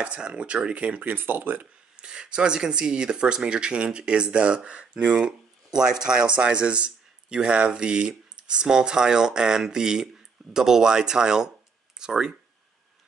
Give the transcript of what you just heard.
5.10, which already came pre-installed with. So as you can see, the first major change is the new LiveTile sizes. You have the small tile and the double wide tile. Sorry.